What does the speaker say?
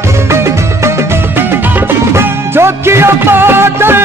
Jokhio Badal.